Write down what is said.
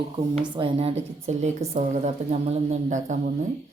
കുമ്മൂസ് വയനാട് കിച്ചണിലേക്ക് സ്വാഗതം. അപ്പം നമ്മളിന്ന് ഉണ്ടാക്കാൻ പോകുന്നത്